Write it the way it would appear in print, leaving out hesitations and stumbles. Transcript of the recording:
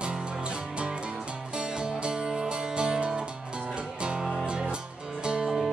(no speech)